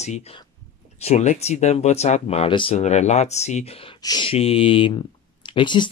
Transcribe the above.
Sunt lecții de învățat, mai ales în relații, și există.